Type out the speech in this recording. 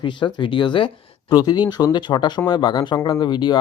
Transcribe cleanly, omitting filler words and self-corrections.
বিশ্বাস ভিডিওজে। প্রতিদিন সন্ধ্যে 6টার সময় বাগান সংক্রান্ত ভিডিও।